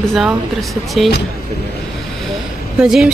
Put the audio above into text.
Зал, красотень. Надеемся,